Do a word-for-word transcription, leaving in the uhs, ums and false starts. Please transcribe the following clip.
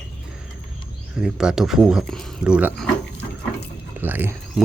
อันนี้ปลาตัวผู้ครับ ดูละ ไหล